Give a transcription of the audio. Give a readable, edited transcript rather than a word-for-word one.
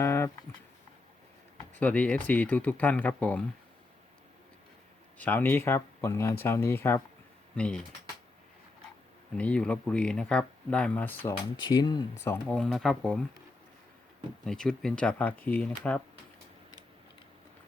บ สวัสดี FC ทุกท่านครับผม เช้านี้ครับผลงานเช้านี้ครับ นี่ วันนี้อยู่ลพบุรีนะครับ ได้มา 2 ชิ้น 2 องค์นะครับผม ในชุดเบญจภาคีนะครับ